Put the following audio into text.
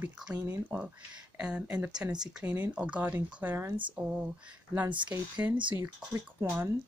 Be cleaning or end of tenancy cleaning or garden clearance or landscaping. So you click one.